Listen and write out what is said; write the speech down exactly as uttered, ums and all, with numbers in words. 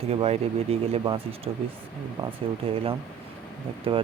থেকে বাইরে বেরিয়ে গেলে বাস স্টপেজ, বাসে উঠে এলাম। দেখতে।